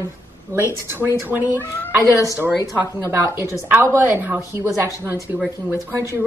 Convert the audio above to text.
Late 2020, I did a story talking about Idris Elba and how he was actually going to be working with Crunchyroll.